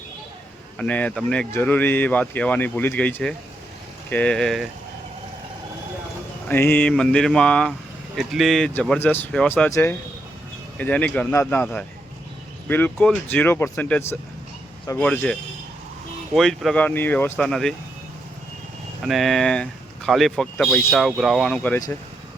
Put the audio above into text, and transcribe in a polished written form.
અને તમને એક જરૂરી વાત કહેવાની ભૂલી જ ગઈ છે કે અહીં મંદિરમાં એટલી જબરજસ્ત વ્યવસ્થા છે કે જેની ગણના જ ના થાય. બિલકુલ 0% સગવડ છે, કોઈ જ પ્રકારની વ્યવસ્થા નથી અને ખાલી ફક્ત પૈસા ઉઘરાવવાનું કરે છે.